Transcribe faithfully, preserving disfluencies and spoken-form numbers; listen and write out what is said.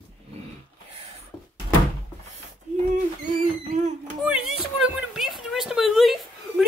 Oh, is this what I'm gonna be for the rest of my life?